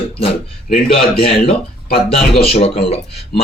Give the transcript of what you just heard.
చెప్తున్నారు 2వ అధ్యాయంలో 14వ శ్లోకంలో.